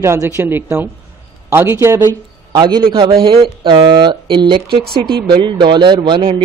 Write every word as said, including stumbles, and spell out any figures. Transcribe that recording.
Transaction देखता हूँ। आगे क्या है भाई? आगे लिखा हुआ है electricity bill dollar one hundred.